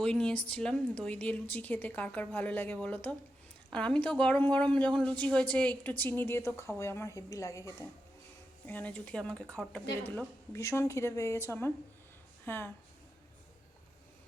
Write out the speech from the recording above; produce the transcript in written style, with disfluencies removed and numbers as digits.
দই নিয়ে এসেছিলাম, দই দিয়ে লুচি খেতে কার কার ভালো লাগে বলো তো? আর আমি তো গরম গরম যখন লুচি হয়েছে একটু চিনি দিয়ে তো খাবোই, আমার হেভি লাগে খেতে। এখানে জুথি আমাকে খাবারটা বেড়ে দিল, ভীষণ খিদে পেয়ে গেছে আমার। হ্যাঁ।